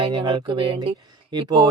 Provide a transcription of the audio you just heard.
ഞങ്ങൾക്ക് വേണ്ടി ഇപ്പോൾ.